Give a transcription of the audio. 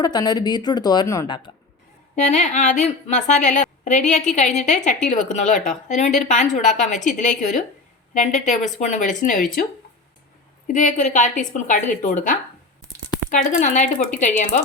കൂടെ തന്നെ ഒരു ബീറ്റ്റൂട്ട് തോരനും ഉണ്ടാക്കാം. ഞാൻ ആദ്യം മസാലയെല്ലാം റെഡിയാക്കി കഴിഞ്ഞിട്ടേ ചട്ടിയിൽ വെക്കുന്നുള്ളൂ കേട്ടോ. അതിനുവേണ്ടി ഒരു പാൻ ചൂടാക്കാൻ വെച്ച് ഇതിലേക്കൊരു 2 ടേബിൾ സ്പൂൺ വെളിച്ചെണ്ണ ഒഴിച്ചു. ഇതിലേക്കൊരു 1/4 ടീസ്പൂൺ കടുക് ഇട്ട് കൊടുക്കാം. കടുക് നന്നായിട്ട് പൊട്ടിക്കഴിയുമ്പോൾ